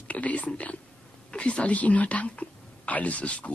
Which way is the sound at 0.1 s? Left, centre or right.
Left.